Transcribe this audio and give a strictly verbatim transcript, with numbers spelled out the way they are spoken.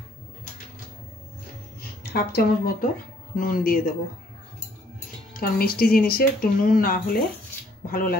Half চামচ মতো নুন দিয়ে দেবো, কারণ মিষ্টি জিনিসে একটু নুন না হলে ভালো লাগে।